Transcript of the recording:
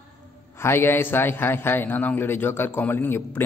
Hi guys, hi hi hi, நான் தான் உங்களுடைய ஜோக்கர் கோமாளி. நீங்கள் எப்படி?